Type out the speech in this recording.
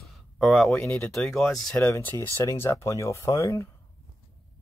Alright, what you need to do, guys, is head over into your settings app on your phone.